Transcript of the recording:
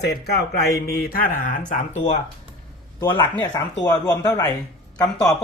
ษตรก้าวไกลมีธาตุอาหาร 3 ตัว ตัวหลักเนี่ย3ตัวรวมเท่าไหร่คำตอบ